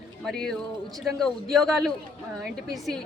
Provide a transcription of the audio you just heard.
మరియు ఉచితంగా ఉద్యోగాలు ఎన్టీపీసీ.